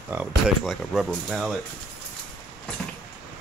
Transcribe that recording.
I would take like a rubber mallet.